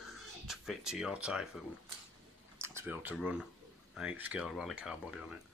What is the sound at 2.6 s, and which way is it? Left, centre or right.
Speech, centre.